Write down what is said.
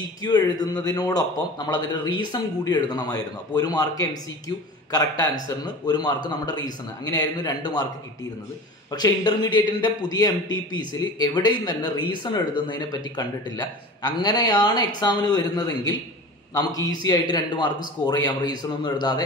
MCQ എഴുതുന്നതിനോടൊപ്പം നമ്മൾ അതിന്റെ reason കൂടി എഴുതണമായിരുന്നു. അപ്പോൾ ഒരു mark MCQ correct ആൻസറിന്, ഒരു മാർക്ക് നമ്മുടെ റീസൺ, അങ്ങനെയായിരുന്നു 2 മാർക്ക് കിട്ടിയിരുന്നത്. പക്ഷേ ഇന്റർമീഡിയറ്റിന്റെ പുതിയ MTPസിൽ എവിടെയും തന്നെ റീസൺ എഴുതുന്നതിനെ പറ്റി കണ്ടിട്ടില്ല. അങ്ങനെയാണ് എക്സാമിന് വരുന്നതെങ്കിൽ നമുക്ക് ഈസി ആയിട്ട് 2 മാർക്ക് സ്കോർ ചെയ്യാം, റീസൺ ഒന്നും എഴുതാതെ.